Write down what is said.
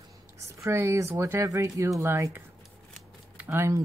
sprays, whatever you like. I'm